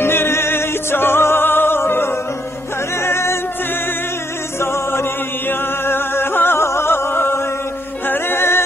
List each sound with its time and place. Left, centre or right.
0.0 s music: left
4.6 s music: left